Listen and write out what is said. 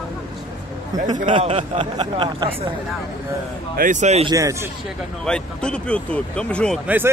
10 graus, tá 10 graus, tá certo. É isso aí, gente. Vai tudo pro YouTube. Tamo junto, não é isso aí?